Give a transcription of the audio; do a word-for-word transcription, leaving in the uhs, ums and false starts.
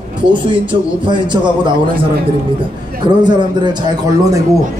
보수인 척 우파인 척하고 나오는 사람들입니다. 그런 사람들을 잘 걸러내고.